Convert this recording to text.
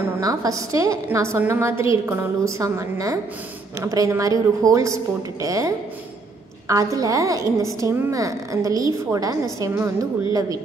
பண்ணணுன்னா ஃபஸ்ட்டு நான் சொன்ன மாதிரி இருக்கணும் லூஸாக மண்ணை. அப்புறம் இந்த மாதிரி ஒரு ஹோல்ஸ் போட்டுட்டு அதில் இந்த ஸ்டெம்மை, அந்த லீஃபோட அந்த ஸ்டெம்மை வந்து உள்ளே விட்டு.